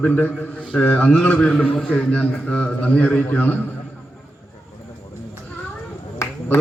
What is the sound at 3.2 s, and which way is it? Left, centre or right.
Speech, left.